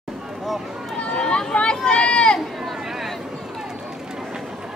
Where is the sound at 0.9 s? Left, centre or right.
Left.